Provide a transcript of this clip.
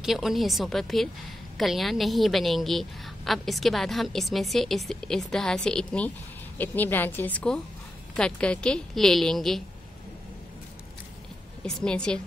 कि उन हिस्सों पर फिर कलियां नहीं बनेंगी। अब इसके बाद हम इसमें से इस तरह से इतनी इतनी ब्रांचेस को कट करके ले लेंगे इसमें से।